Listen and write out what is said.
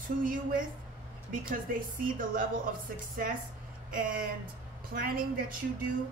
to you with, because they see the level of success and planning that you do.